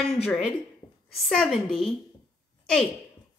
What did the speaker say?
178.